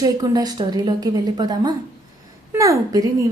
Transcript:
చేయకుండా స్టోరీలోకి వెళ్ళిపోదామా? నా ఊపిరి నీ.